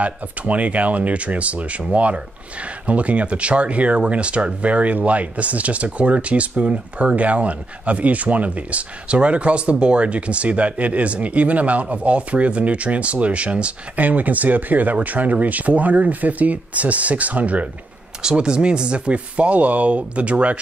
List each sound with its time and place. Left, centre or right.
0.0 s speech: right
18.2 s speech: centre